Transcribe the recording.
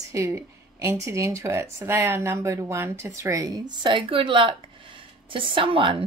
who entered into it. So they are numbered 1 to 3. So good luck to someone.